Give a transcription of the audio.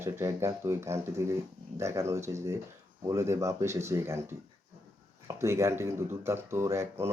Track গান। তো এই গানটি থেকে দেখানো হয়েছে যে বলে দে বাপ এসেছে এই গানটি। তো এই গানটি কিন্তু দুর্দান্ত এক।